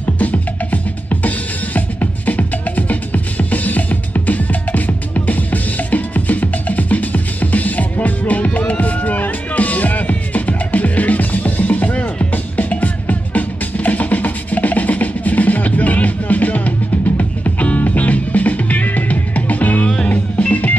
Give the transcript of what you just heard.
All control, total control. Yes, that's it. Huh. It's not done, it's not done.